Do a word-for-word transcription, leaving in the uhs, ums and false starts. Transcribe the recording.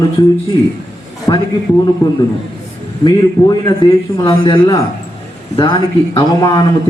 చూచి పనికి పూనుకొందును. మీరు పోయిన దేశములందెల్లా దానికి అవమానము.